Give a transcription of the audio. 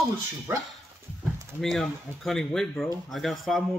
With you, bruh? I mean, I'm cutting weight, bro. I got 5 more.